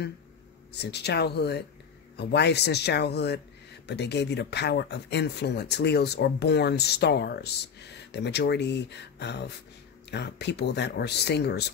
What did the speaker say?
Since childhood, a wife since childhood, but they gave you the power of influence. Leos are born stars. The majority of people that are singers,